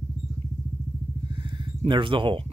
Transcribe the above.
And there's the hole.